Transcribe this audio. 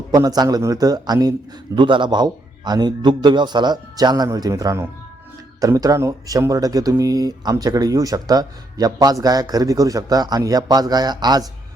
उत्पन्न चांगलं मिळतं आणि दुधाला भाव आणि दुग्ध व्यवसायाला चालना मिळते मित्रांनो. तर मित्रांनो, 100% तुम्ही आमच्याकडे येऊ शकता, या पाच गाया खरेदी करू शकता आणि ह्या पाच गाया आज.